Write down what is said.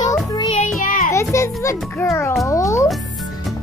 3 a.m. This is the girls.